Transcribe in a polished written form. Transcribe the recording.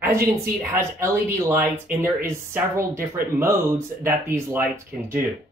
As you can see, it has LED lights and there is several different modes that these lights can do.